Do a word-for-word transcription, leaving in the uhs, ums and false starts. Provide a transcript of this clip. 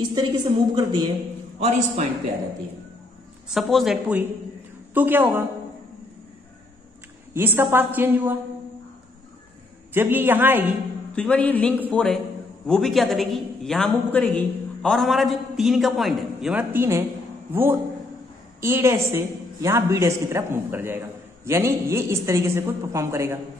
इस तरीके से मूव करती है और इस पॉइंट पे आ जाती है, सपोज that पूरी, तो क्या होगा, ये इसका पाथ चेंज हुआ। जब ये यहां आएगी तो हमारी ये लिंक फोर है वो भी क्या करेगी, यहां मूव करेगी, और हमारा जो तीन का पॉइंट है, ये हमारा तीन है, वो ए डैश से यहां बी डैश की तरफ मूव कर जाएगा, यानी ये इस तरीके से कुछ परफॉर्म करेगा।